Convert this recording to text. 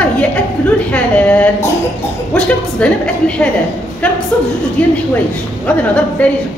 هي اكل الحلال. واش كنقصد هنا باكل الحلال؟ كنقصد جوج ديال الحوايج، غادي نهضر بالدارجة.